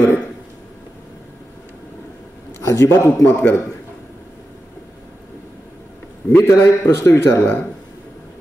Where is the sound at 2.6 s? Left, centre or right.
Left.